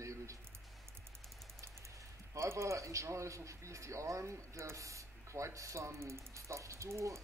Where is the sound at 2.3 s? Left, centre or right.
Right.